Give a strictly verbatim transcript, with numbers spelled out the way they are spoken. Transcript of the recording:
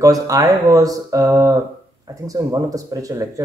Because I was, uh, I think so, in one of the spiritual lectures.